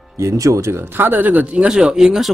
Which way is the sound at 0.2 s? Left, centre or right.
Right.